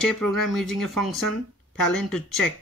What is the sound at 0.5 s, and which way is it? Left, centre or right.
Speech, centre.